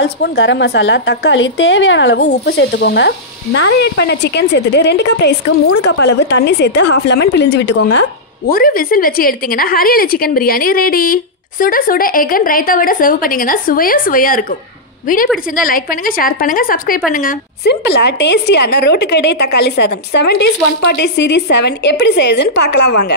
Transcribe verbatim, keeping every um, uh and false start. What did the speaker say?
Spoon garam masala, தக்காளி, தேவையான அளவு உப்பு சேர்த்துக்கோங்க. மேரினேட் பண்ண சிக்கன் சேர்த்துட்டு ரெண்டு கப் ரைஸ்க்கு மூணு கப் அளவு தண்ணி சேர்த்து ஹாஃப் லெமன் பிழிஞ்சு விட்டுக்கோங்க. ஒரு விசில் வச்சு எடுத்தீங்கன்னா ஹரியாலி சிக்கன் பிரியாணி ரெடி. சுட சுட எக் அண்ட் ரைத்தாவோட சர்வ் பண்ணீங்கன்னா சுவையா சுவையா இருக்கும். வீடியோ பிடிச்சிருந்தா லைக் பண்ணுங்க, ஷேர் பண்ணுங்க, சப்ஸ்கிரைப் பண்ணுங்க. சிம்பிளா டேஸ்டியான ரோட்டுக்கடை தக்காளி சாதம் seven days one pot series seven எப்படி செய்யறதுன்னு பார்க்கலாம் வாங்க.